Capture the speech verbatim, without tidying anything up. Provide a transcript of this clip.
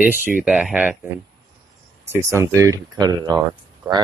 Issue that happened to some dude who cut our grass.